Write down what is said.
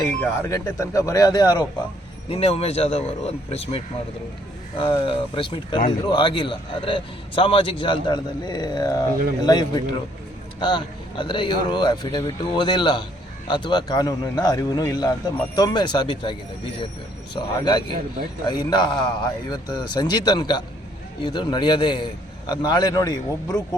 ಈಗ 6 ಗಂಟೆ ತನಕ ಬರೀ ಅದೇ ಆರೋಪ. ನಿನ್ನೆ ಉಮೇಶ್ ಜಾಧವ್ ಅವರು ಒಂದು ಪ್ರೆಸ್ ಮೀಟ್ ಮಾಡಿದ್ರು, ಪ್ರೆಸ್ ಮೀಟ್ ಕರೆದಿದ್ರು, ಆಗಿಲ್ಲ. ಆದರೆ ಸಾಮಾಜಿಕ ಜಾಲತಾಣದಲ್ಲಿ ಲೈವ್ ಬಿಟ್ಟರು. ಅಂದರೆ ಇವರು ಅಫಿಡವಿಟು ಓದಿಲ್ಲ ಅಥವಾ ಕಾನೂನಿನ ಅರಿವು ಇಲ್ಲ ಅಂತ ಮತ್ತೊಮ್ಮೆ ಸಾಬೀತಾಗಿದೆ ಬಿಜೆಪಿಯವರು. ಸೊ ಹಾಗಾಗಿ ಇನ್ನು ಇವತ್ತು ಸಂಜೆ ತನಕ ಇದು ನಡೆಯೋದೇ. ಅದು ನಾಳೆ ನೋಡಿ ಒಬ್ಬರು.